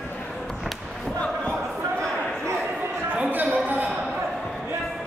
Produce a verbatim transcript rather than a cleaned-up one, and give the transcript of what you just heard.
Жауынгер ортаға.